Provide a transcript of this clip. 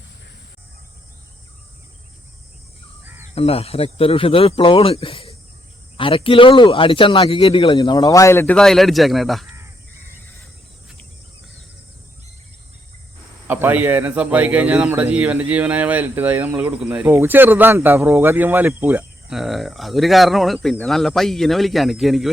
കണ്ടാ, രക്തരൂഷിത വിപ്ലവമാണ്. 1/2 കിലോ ഉള്ളൂ, അടിച്ചണ്ണാക്കി കയറ്റി കളഞ്ഞു. നമ്മുടെ വയലറ്റ് തായിലടിച്ചേക്കണേട്ടാ. അപ്പൊ 5000 സബായി കഴിഞ്ഞാൽ നമ്മുടെ ജീവന്റെ ജീവനായ വയലറ്റ് തായി നമ്മൾ കൊടുക്കുന്നതായിരിക്കും. ഫ്രോഗ് ചെറുതാണ് കേട്ടോ, ഫ്രോഗ് അധികം വലിപ്പൂല. അതൊരു കാരണമാണ്. പിന്നെ നല്ല പയ്യനെ വലിക്കാൻ എനിക്ക്.